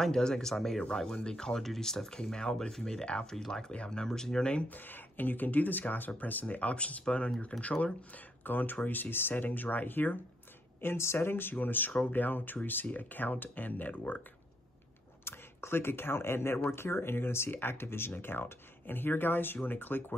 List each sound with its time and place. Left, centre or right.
0.0 s speech: centre
0.9 s speech: centre
3.1 s speech: left
3.3 s speech: centre
3.7 s speech: left
4.6 s speech: left
6.4 s speech: left
8.5 s speech: left
10.8 s speech: left
11.6 s speech: left
15.2 s speech: left